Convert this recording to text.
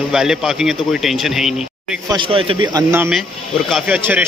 वैले parking है तो कोई टेंशन है ही नहीं। ब्रेकफास्ट को आए थे अभी अन्ना में और काफ़ी अच्छा।